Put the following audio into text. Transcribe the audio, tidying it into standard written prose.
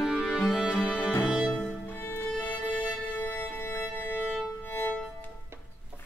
(no speech)